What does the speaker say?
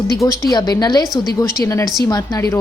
ಸುದ್ದಿಗೋಷ್ಠಿಯ ಬೆನ್ನಲ್ಲೇ ಸುದ್ದಿಗೋಷ್ಠಿಯನ್ನು ನಡೆಸಿ ಮಾತನಾಡಿರೋ.